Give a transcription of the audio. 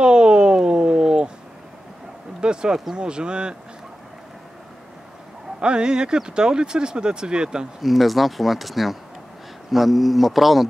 О! Без това, ако можем. А, ние някъде по тази улица ли сме, деца вие там? Не знам, в момента снимам. Ма право на.